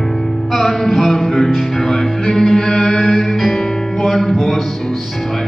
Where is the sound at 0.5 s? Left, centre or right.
Centre.